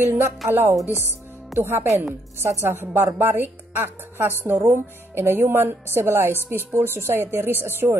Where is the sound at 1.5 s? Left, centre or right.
Right.